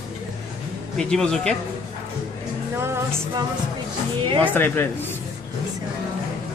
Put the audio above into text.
Pedimos o quê? Nós vamos pedir. Mostra aí pra eles.